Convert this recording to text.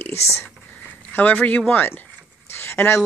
However you want. And I